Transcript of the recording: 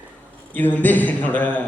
இது வந்து என்னோட.